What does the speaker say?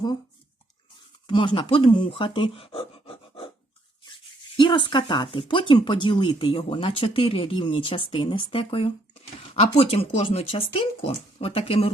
Можна подмухати і розкатати. Потім поділити його на 4 рівні частини стекою, а потім кожну частинку отакими.